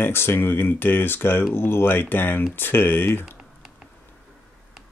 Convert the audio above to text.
Next thing we're going to do is go all the way down to